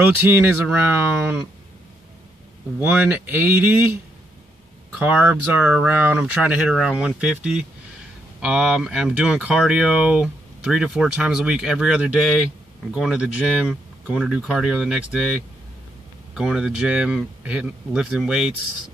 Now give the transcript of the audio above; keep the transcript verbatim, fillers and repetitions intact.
Protein is around one eighty. Carbs are around, I'm trying to hit around one fifty. Um, I'm doing cardio three to four times a week every other day. I'm going to the gym, going to do cardio the next day, going to the gym, hitting, lifting weights.